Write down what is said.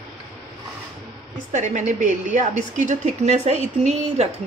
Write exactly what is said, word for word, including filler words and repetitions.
इस तरह मैंने बेल लिया। अब इसकी जो थिकनेस है इतनी रखनी।